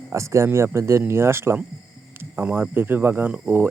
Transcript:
আজকে আমি আপনাদের নিয়ে আসলাম আমার পেঁপে বাগান ও।